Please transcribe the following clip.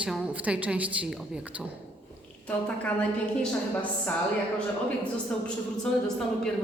Się w tej części obiektu? To taka najpiękniejsza chyba z sal, jako że obiekt został przywrócony do stanu pierwotnego.